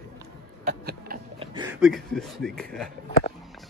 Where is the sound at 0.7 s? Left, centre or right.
Right; by 2.6 s centre.